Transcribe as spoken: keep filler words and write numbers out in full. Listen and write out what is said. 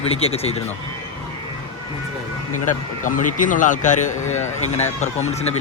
വിളിക്കുകയൊക്കെ ചെയ്തിരുന്നോ? മനസ്സിലായില്ല. നിങ്ങളുടെ കമ്മ്യൂണിറ്റി എന്നുള്ള ആൾക്കാർ എങ്ങനെ പെർഫോമൻസിനെ?